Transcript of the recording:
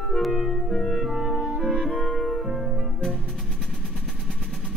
(no speech)